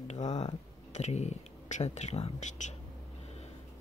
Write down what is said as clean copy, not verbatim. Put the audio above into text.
2, 3, 4 lančića.